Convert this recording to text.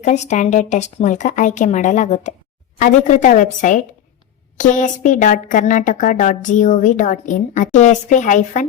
Standard test ಮೂಲಕ ಆಯ್ಕೆ ಮಾಡಲಾಗುತ್ತೆ. ಅಧಿಕೃತ website ksp.karnataka.gov.in, KSP-